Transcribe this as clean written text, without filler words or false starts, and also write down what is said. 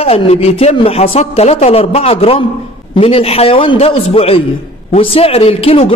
ان بيتم حصاد 3 ل 4 جرام من الحيوان ده اسبوعيا، وسعر الكيلو.